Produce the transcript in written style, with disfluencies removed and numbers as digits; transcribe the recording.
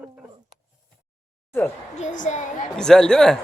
Güzel. Güzel değil mi?